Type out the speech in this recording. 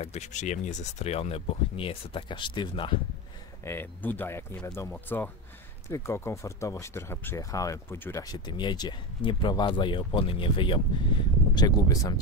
Tak dość przyjemnie zestrojone, bo nie jest to taka sztywna buda jak nie wiadomo co, tylko komfortowo się trochę przejechałem, po dziurach się tym jedzie, nie prowadza i opony nie wyją, przeguby są.